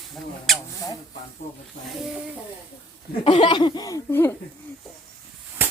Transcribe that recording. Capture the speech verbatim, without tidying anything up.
มันปานพวกมันไป.